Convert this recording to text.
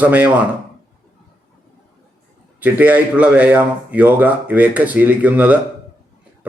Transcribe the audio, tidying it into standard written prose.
സമയമാണ്. ചിട്ടയായിട്ടുള്ള വ്യായാമം, യോഗ ഇവയൊക്കെ ശീലിക്കുന്നത്.